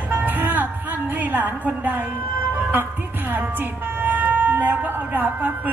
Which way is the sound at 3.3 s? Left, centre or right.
Right.